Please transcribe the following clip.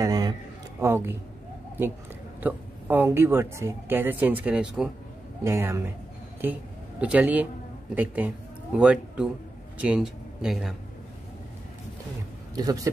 रहे हैं ऑगी, ठीक। तो ऑगी वर्ड से कैसे चेंज करें इसको डायग्राम में, ठीक। तो चलिए देखते हैं word to change diagram, ठीक है। जो सबसे